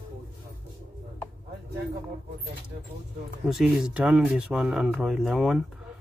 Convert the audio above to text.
You see it's done, this one Android 11.